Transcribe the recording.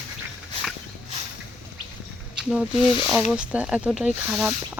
নদীর অবস্থা এতটাই খারাপ।